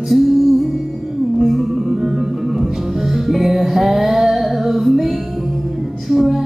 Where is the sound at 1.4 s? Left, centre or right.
Centre.